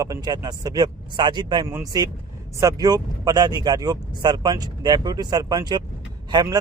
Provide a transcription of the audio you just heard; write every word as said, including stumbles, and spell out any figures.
પંચાયતના સભ્ય સાજિદભાઈ મુનશી, સભ્યો, પદાધિકારીઓ, સરપંચ, ડેપ્યુટી સરપંચ હેમલત.